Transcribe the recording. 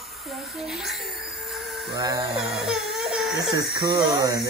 Wow, this is cool.